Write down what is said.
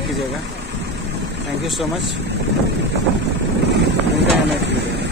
कीजिएगा। Thank you so much, मिलते हैं नेक्स्ट वीडियो में।